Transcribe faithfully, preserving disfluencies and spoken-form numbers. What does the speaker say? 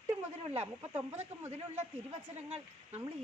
മുതലുള്ള മുപ്പത്തൊമ്പതൊക്കെ മുതലുള്ള തിരുവചനങ്ങൾ നമ്മൾ.